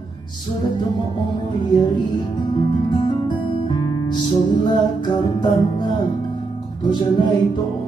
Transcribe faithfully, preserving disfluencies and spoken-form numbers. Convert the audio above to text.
それとも思いやり、そんな簡単なことじゃないと。